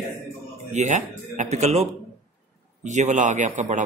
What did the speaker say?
ये है apical lobe, ये वाला आ गया आपका बड़ा।